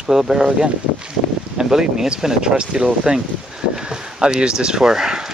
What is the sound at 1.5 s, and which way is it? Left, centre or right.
Speech, centre.